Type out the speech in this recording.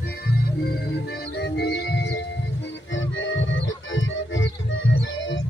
(no speech)